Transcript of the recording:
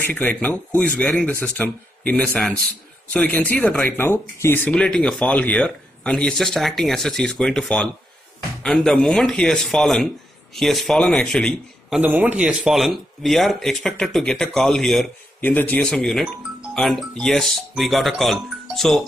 Koushik right now, who is wearing the system in his hands. So you can see that right now he is simulating a fall here, and he is just acting as if he is going to fall. And the moment he has fallen actually, and the moment he has fallen, we are expected to get a call here in the GSM unit, and yes, we got a call. So